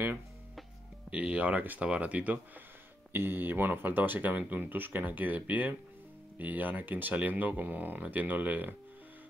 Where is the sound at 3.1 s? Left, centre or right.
Right.